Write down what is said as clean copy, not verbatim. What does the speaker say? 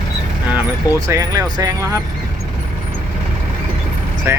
แมคโครแซงแล้วแซงแล้วครับ แซ